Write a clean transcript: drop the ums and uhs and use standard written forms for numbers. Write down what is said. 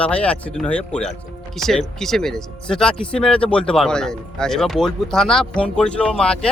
ভাই অ্যাক্সিডেন্ট হয়ে পড়ে আছে। কিসে কিসে মেরেছে? সেটা কিসে মেরেছে বলতে পারবো না। বলা যায়নি। আচ্ছা। এবার বোলপুর থানা ফোন করেছিল ওর মাকে।